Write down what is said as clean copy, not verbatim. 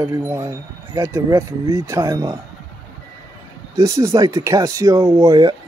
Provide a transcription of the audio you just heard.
Everyone, I got the referee timer. This is like the Casio Warrior.